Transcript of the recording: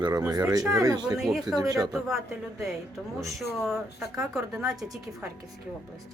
Ну, звичайно, вони Героїчні хлопці, їхали дівчата. рятувати людей, тому що така координація тільки в Харківській області.